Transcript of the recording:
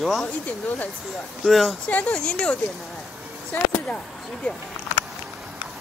有啊。 1点多才出来。对啊。现在都已经6点了哎，现在是几点？